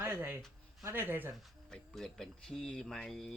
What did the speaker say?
มาแต่ไส มาแต่ไสซั่น ไปเปิดบัญชีใหม่